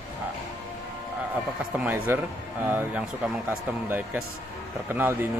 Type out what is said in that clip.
Apa customizer yang suka mengcustom diecast terkenal di